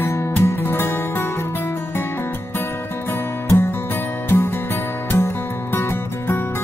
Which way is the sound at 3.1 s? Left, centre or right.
Left.